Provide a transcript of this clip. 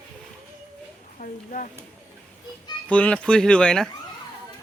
पूर्ण फुल हिरवं आहे ना.